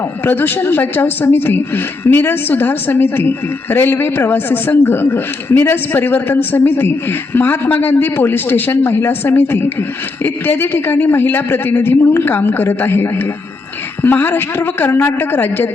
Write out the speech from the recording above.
प्रदूषण बचाव समिती, मिरज सुधार समिती, रेल्वे प्रवासी संघ, मिरज परिवर्तन समिती, महात्मा गांधी पोलीस स्टेशन महिला समिती इत्यादी ठिकाणी महिला प्रतिनिधी म्हणून काम करत आहेत. महाराष्ट्र व कर्नाटक राज्यातील.